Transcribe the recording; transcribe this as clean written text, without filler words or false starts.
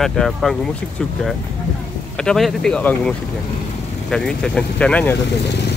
Ada panggung musik juga. Ada banyak titik kok panggung musiknya. Dan ini jajan-jajanannya tentunya.